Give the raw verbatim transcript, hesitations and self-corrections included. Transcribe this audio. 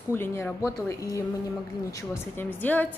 Кули не работала, и мы не могли ничего с этим сделать.